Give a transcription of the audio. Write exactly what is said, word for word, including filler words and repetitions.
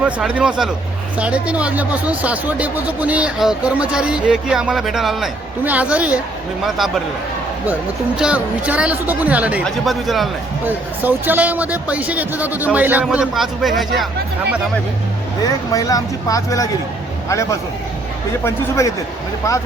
साडेतीन वाजता आलो. साडेतीन वाजल्यापासून सासवड डेपोचं कोणी अ, कर्मचारी? एकही आम्हाला भेटायला आला नाही. तुम्ही आजारी आहे? मी मला ताप भरलेला आहे. बरं, मग तुमच्या विचारायला सुद्धा कोणी आलं नाही? अजिबात विचार आला नाही. प- शौचालयामध्ये पैसे घेतले जात होते महिलांकडून. शौचालयामध्ये पाच रुपये घ्यायचे. थांबा थांबा एक मिनिट. एक महिला आमची पाच वेळा गेली आल्यापासून, तिचे पंचवीस रुपये घेतले, म्हणजे पाच.